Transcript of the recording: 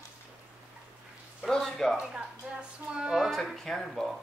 What else you got? I got this one. Oh, it looks like a cannonball.